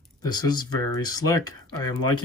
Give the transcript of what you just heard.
This is very slick. I am liking.